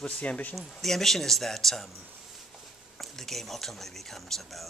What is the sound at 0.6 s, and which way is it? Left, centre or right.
Speech, centre.